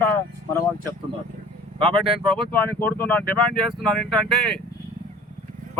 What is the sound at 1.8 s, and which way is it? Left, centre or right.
Speech, right.